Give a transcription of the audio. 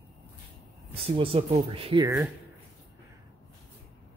Let's see what's up over here.